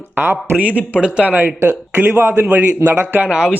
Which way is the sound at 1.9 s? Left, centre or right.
Right.